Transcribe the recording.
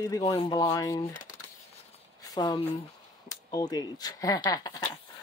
Going blind from old age.